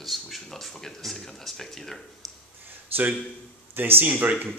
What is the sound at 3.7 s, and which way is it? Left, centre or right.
Speech, right.